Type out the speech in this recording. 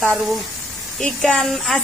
Taruh ikan.